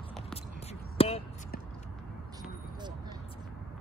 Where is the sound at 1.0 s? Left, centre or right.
Centre.